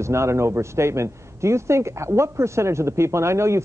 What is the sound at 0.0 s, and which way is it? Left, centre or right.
Speech, right.